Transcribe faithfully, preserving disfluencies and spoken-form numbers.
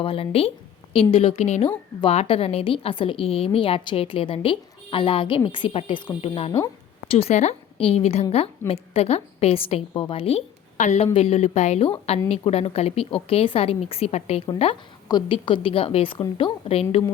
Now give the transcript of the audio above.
కావాలండి. ఇందులోకి నేను వాటర్ అనేది అసలు ఏమీ యాడ్ చేయట్లేదండి, అలాగే మిక్సీ పట్టేసుకుంటున్నాను. చూసారా, ఈ విధంగా మెత్తగా పేస్ట్ అయిపోవాలి. అల్లం వెల్లుల్లిపాయలు అన్నీ కూడాను కలిపి ఒకేసారి మిక్సీ పట్టేయకుండా కొద్ది కొద్దిగా వేసుకుంటూ రెండు మూడు.